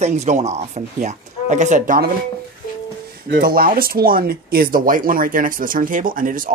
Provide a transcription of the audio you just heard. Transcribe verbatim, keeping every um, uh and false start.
Things going off, and yeah. Like I said, Donovan, Yeah. the loudest one is the white one right there next to the turntable, and it is.